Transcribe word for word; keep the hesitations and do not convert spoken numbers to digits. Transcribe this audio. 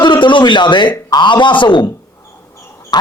തെളിവുമില്ലാതെ ആഭാസവും.